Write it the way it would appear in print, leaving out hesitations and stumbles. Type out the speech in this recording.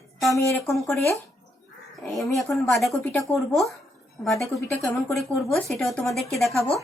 তো আমি এরকম করে আমি এখন বাঁধাকপিটা করব। বাঁধাকপিটা কেমন করে করব সেটাও তোমাদেরকে দেখাবো।